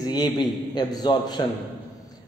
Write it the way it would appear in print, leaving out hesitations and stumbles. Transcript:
AB, absorption.